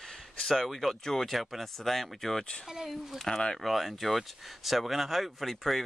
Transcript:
So we got George helping us today, haven't we, George? Hello. Hello, right, and George. So we're going to hopefully prove